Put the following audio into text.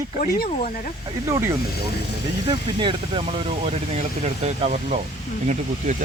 ഒടിഞ്ഞു പോകുന്നേരം? ഇത് ഒടിയൊന്നുമില്ല, ഒടിയൊന്നുമില്ല. ഇത് പിന്നെ എടുത്തിട്ട് നമ്മളൊരു ഒരടി നീളത്തിലെടുത്ത് കവറിലോ ഇങ്ങോട്ട് കുത്തി വെച്ചാൽ.